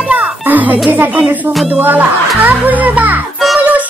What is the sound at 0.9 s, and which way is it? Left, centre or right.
Speech, right.